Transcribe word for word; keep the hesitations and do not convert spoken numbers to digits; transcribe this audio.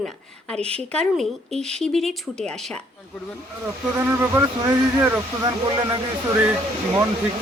আর সে কারণেই এই শিবিরে ছুটে আসা। করবেন। রক্তদানের ব্যাপারে শুনেছি যে রক্তদান করলে নাকি শরীর মন ঠিক।